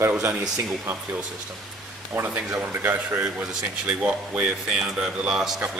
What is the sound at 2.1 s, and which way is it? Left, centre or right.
Speech, right.